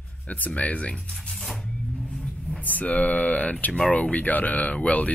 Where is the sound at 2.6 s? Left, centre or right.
Left.